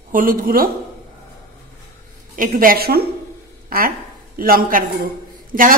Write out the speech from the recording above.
হলুদ গুঁড়ো, একটু বেসন আর লঙ্কার গুঁড়ো। যারা